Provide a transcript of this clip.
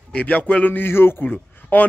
Ị bịakwelu n'ihe o kwuru. Ọ.